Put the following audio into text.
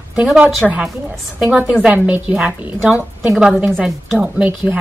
Think about your happiness. Think about things that make you happy. Don't think about the things that don't make you happy.